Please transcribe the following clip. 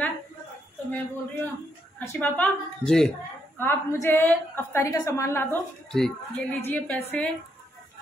तो मैं बोल रही हूँ, आशी पापा जी, आप मुझे अफ्तारी का सामान ला दो। ठीक। ये लीजिए पैसे।